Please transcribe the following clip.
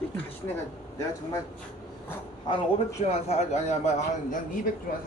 이 가시내가 내가 정말 한 500주만 사 아니야 한 200주만.